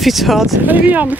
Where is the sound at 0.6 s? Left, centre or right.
Right.